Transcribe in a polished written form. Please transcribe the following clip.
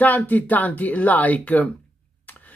tanti tanti like.